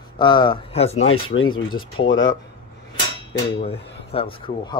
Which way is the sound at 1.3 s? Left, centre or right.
Left.